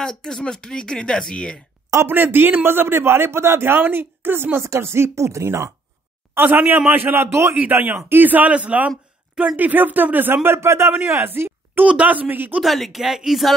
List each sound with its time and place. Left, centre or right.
0.0 s speech: centre
2.0 s a man's voice: right
6.3 s a man's voice: right
7.8 s speech: right
11.8 s speech: right
12.6 s speech: centre